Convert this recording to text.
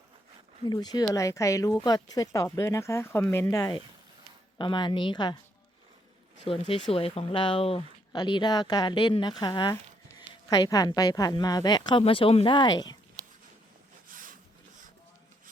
ไม่รู้ชื่ออะไรใครรู้ก็ช่วยตอบด้วยนะคะ คอมเมนต์ได้ ประมาณนี้ค่ะ สวนสวยๆของเราอารีดาการ์เด้นนะคะ ใครผ่านไปผ่านมาแวะเข้ามาชมได้